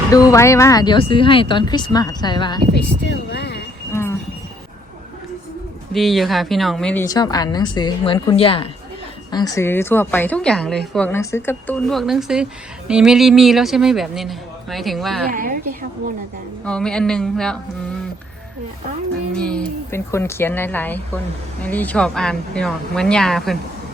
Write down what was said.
ดูไว้ว่าเดี๋ยวซื้อให้ตอนคริสต์มาสใช่ป่ะ If it's still there. อืมดีอยู่ค่ะ พี่น้องเมลีชอบอ่านหนังสือเหมือนคุณย่าหนังสือทั่วไปทุกอย่างเลย พวกหนังสือการ์ตูนพวกหนังสือ นี่เมลีมีแล้วใช่ไหมแบบนี้นะหมายถึงว่า Yeah, I already have one of them. อ๋อมีอันนึงแล้ว อืม Yeah, I มันมีเป็นคนเขียนหลาย ๆ คนเมลี่ชอบอ่านพี่น้องเหมือนยาเพิ่น